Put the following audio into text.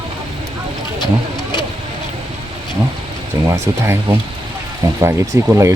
เอา เอาจังหวะสุดท้ายครับผม ฝาก FC กดไลค์